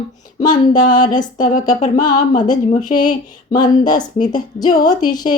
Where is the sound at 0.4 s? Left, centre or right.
Centre.